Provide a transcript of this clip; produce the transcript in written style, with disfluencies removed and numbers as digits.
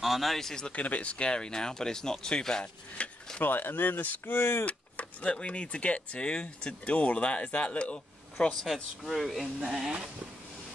I know this is looking a bit scary now, but it's not too bad. Right, and then the screw that we need to get to do all of that is that little crosshead screw in there.